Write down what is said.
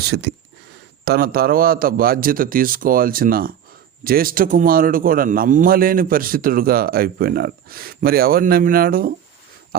పరిస్థితి. తన తర్వాత బాధ్యత తీసుకోవాల్సిన జ్యేష్ఠ కుమారుడు కూడా నమ్మలేని పరిస్థితుడుగా అయిపోయినాడు. మరి ఎవరు నమ్మినాడు?